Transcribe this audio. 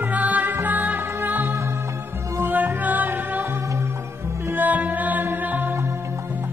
啦啦啦，我啦啦啦啦啦。